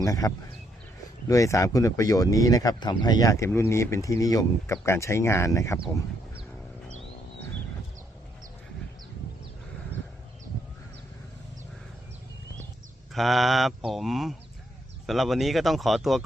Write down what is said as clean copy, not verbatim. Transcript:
นะครับ ด้วย3คุณประโยชน์นี้นะครับทำให้หญ้าเทียมรุ่นนี้เป็นที่นิยมกับการใช้งานนะครับผม ครับผม สำหรับวันนี้ก็ต้องขอตัว